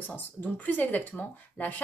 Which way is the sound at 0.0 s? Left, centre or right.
Left.